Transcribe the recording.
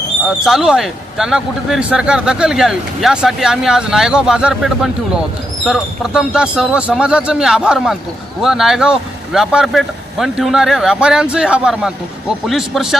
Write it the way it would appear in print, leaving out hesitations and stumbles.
चालू आहे, त्यांना कुठेतरी सरकार दखल घ्यावी यासाठी आम्ही आज नायगाव बाजारपेठ बंद ठेवलो आहोत. तर प्रथमतः सर्व समाजाचं मी आभार मानतो व नायगाव व्यापारपेठ बंद ठेवणाऱ्या व्यापाऱ्यांचंही आभार मानतो व पोलीस प्रशासन.